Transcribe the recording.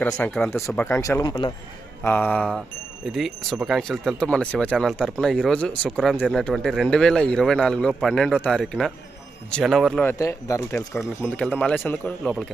సంక్రాంతి శుభాకాంక్షలు. మన ఇది శుభాకాంక్షలు తెలుపుతూ మన శివ ఛానల్ తరపున ఈరోజు శుక్రవారం జరిగినటువంటి 2024లో 12వ తారీఖున జనవరిలో అయితే ధరలు తెలుసుకోవడానికి ముందుకెళ్దాం. ఆలస్యం లోపలికి.